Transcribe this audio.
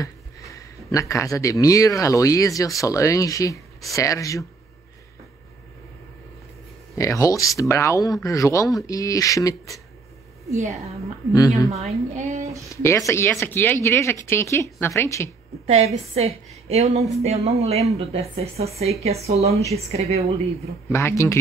Na casa de Mir, Aloísio, Solange, Sérgio, Host, Brown, João e Schmidt. E a minha mãe é... Essa aqui é a igreja que tem aqui na frente? Deve ser. Eu não lembro dessa, só sei que a Solange escreveu o livro. Bah, que incrível.